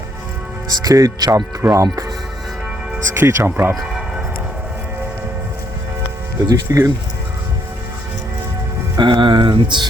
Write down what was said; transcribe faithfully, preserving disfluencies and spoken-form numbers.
Ski Jump Ramp. Ski Jump Ramp. Besichtigen. And.